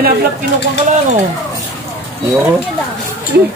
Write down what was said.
Pinablak kinukuha ka lang, oh. Ayoko.